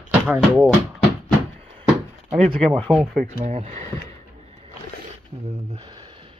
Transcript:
Behind the wall. I need to get my phone fixed, man.